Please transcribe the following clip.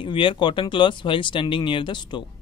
Wear cotton clothes while standing near the stove.